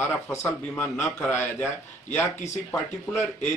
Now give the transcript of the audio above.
फसल बीमा न कराया जाए या किसी पर्टिकुलर।